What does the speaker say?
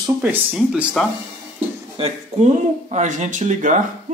Super simples, tá? É como a gente ligar.